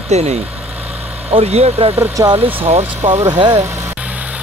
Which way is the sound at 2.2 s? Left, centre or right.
Right.